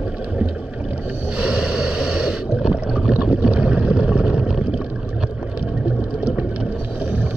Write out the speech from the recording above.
(no speech)